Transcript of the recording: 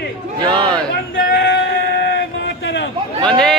Joy. Vande Mataram. Vande.